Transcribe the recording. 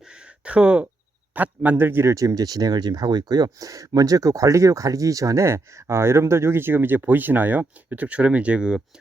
텃밭 만들기를 지금 이제 진행을 지금 하고 있고요. 먼저 그 관리기로 가기 전에 여러분들 여기 지금 이제 보이시나요? 이쪽처럼 이제 그